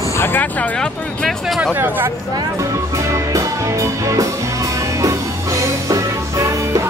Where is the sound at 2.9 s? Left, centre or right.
Right.